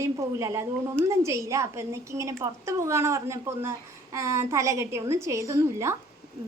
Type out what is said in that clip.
പോകില്ലല്ലോ, അതുകൊണ്ട് ഒന്നും ചെയ്യില്ല. അപ്പോൾ എനിക്കിങ്ങനെ പുറത്ത് പോവുകയാണ് പറഞ്ഞപ്പോൾ ഒന്ന് തല കെട്ടി ഒന്നും ചെയ്തൊന്നുമില്ല.